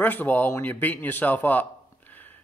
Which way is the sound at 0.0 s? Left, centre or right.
Left.